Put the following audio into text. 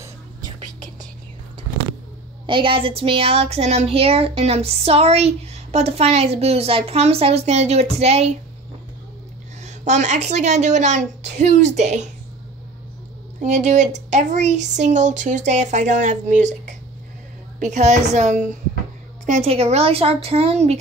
To be continued. Hey guys, it's me, Alex, and I'm here, and I'm sorry about the Five Nights at Boo's. I promised I was going to do it today. Well, I'm actually going to do it on Tuesday. I'm going to do it every single Tuesday if I don't have music. Because it's going to take a really sharp turn.